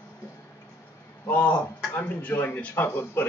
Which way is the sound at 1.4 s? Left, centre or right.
Centre.